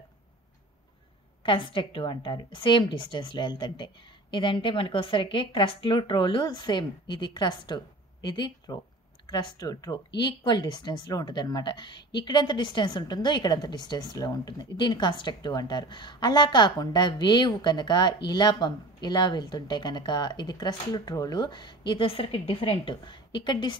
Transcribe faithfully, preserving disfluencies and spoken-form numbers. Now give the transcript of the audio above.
Constructive అంటారు same డిస్టెన్స్లో వెళ్తుంటే. ఇదంటే మనకు వచ్చేసరికి క్రస్ట్లు ట్రోలు సేమ్, ఇది క్రస్ట్, ఇది ట్రో, క్రస్ట్ ట్రో ఈక్వల్ డిస్టెన్స్లో ఉంటుంది అనమాట. ఇక్కడ ఎంత డిస్టెన్స్ ఉంటుందో ఇక్కడ ఎంత డిస్టెన్స్లో ఉంటుంది, దీన్ని కన్స్ట్రక్టివ్ అంటారు. అలా కాకుండా వేవ్ కనుక ఇలా పంప్ ఇలా వెళ్తుంటే కనుక ఇది క్రస్ట్లు ట్రోలు, ఇది వచ్చేసరికి డిఫరెంట్, ఇక్కడ డిస్.